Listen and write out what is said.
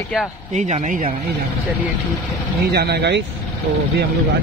क्या? यहीं जाना, यहीं जाना, यहीं जाना। चलिए ठीक है, यहीं जाना है गाइस। तो अभी हम लोग।